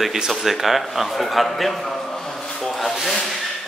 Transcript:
The keys of the car and who had them? Who had them?